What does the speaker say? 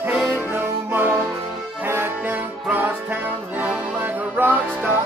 Can't no more. Hat down, cross town, living like a rock star.